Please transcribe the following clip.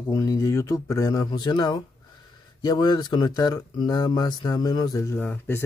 Con el link de YouTube, pero ya no ha funcionado. Ya voy a desconectar nada más nada menos de la PC.